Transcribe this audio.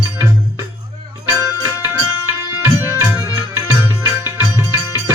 (no speech)